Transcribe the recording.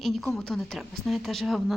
І нікому то не треба. Знаєте, живе вона.